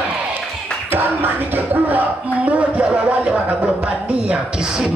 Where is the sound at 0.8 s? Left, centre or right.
Right.